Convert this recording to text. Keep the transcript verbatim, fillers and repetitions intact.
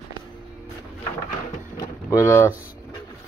But uh,